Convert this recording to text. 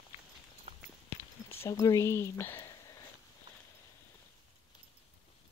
It's so green.